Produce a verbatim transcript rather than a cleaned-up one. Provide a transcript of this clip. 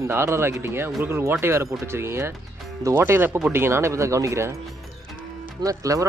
இந்த ஆர்ஆர் ஆக்கிட்டீங்க. உங்களுக்கு ஒரு ஓட்டை வேறு போட்டு வச்சிருக்கீங்க. இந்த ஓட்டையை எப்போ போட்டீங்க? நானே இப்போ தான் கவனிக்கிறேன். என்ன கிளவரான.